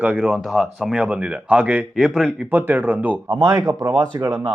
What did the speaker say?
ಆಗಿರುವಂತಹ ಸಮಯ ಬಂದಿದೆ. ಹಾಗೆ ಏಪ್ರಿಲ್ 22ರಂದು ಅಮಾಯಕ ಪ್ರವಾಸಿಗಳನ್ನ